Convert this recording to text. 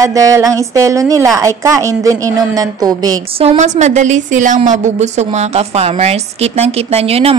Dahil ang estilo nila ay kain din inom ng tubig. So mas madali silang mabubusog mga ka-farmers. Kitang-kita nyo naman.